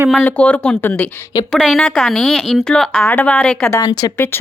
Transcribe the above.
మిమ్మల్ని కోరుకుంటుంది. ఎప్పుడైనా కానీ ఇంట్లో ఆడవారే కదా అని చెప్పి.